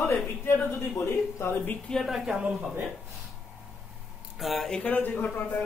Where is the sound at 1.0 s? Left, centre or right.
Left.